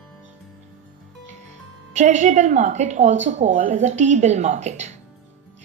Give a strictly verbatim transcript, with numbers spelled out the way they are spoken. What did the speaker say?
Treasury bill market, also called as a T-bill market.